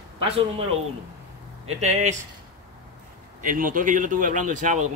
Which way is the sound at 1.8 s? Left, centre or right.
Right.